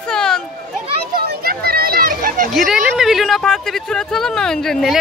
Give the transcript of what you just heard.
Belki oyuncaklar öyle hareket ediyor. Girelim mi bir Luna Park'ta bir tur atalım mı önce? Neler?